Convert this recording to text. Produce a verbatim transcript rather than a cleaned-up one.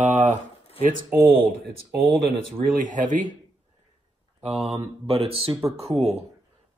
Uh, it's old. It's old and it's really heavy, um, but it's super cool.